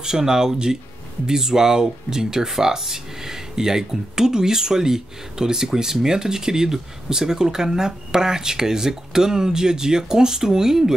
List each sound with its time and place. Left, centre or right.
0.0 s speech: centre